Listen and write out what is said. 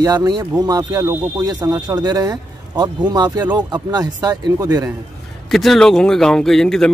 तैयार नहीं है। भूमाफिया लोगों को ये संरक्षण दे रहे हैं और भूमाफिया लोग अपना हिस्सा इनको दे रहे हैं। कितने लोग होंगे गांव के जिनकी जमीन?